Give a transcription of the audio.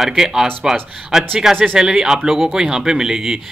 के आसपास। अच्छी खासी सैलरी आप लोगों को यहाँ पे मिलेगी।